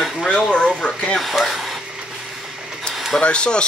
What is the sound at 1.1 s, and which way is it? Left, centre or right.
Speech, centre.